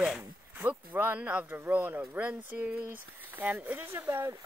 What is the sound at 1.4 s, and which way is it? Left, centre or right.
Speech, right.